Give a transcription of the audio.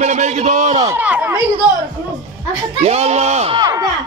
لما يجي دورك. لما يجي دورك. يلا.